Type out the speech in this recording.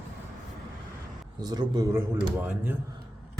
Зробив регулювання.